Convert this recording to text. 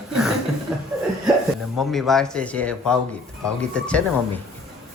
અને મમ્મી વાંચે છે ભાવગીત. ભાવગીત જ છે ને મમ્મી?